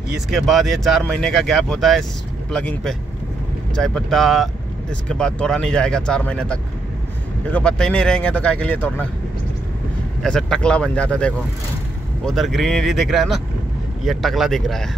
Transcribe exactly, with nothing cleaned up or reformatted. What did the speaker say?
इसके बाद ये चार महीने का गैप होता है इस प्लगिंग पे, चाय पत्ता इसके बाद तोड़ा नहीं जाएगा चार महीने तक, क्योंकि पत्ते ही नहीं रहेंगे तो काय के लिए तोड़ना। ऐसे टकला बन जाता है। देखो उधर ग्रीनरी दिख रहा है ना, ये टकला दिख रहा है।